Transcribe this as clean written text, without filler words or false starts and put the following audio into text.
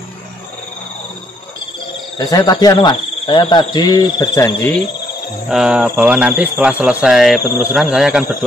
Dan saya tadi anu Mas, saya tadi berjanji bahwa nanti setelah selesai penelusuran saya akan berdoa.